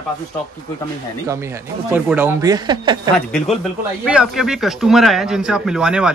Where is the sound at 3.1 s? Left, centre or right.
Centre.